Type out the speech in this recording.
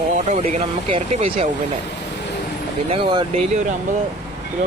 Auto പിടിക്കണം, നമുക്ക് ഇരട്ടി പൈസയാവും. പിന്നെ ഡെയിലി ഒരു 50 കിലോമീറ്റർ.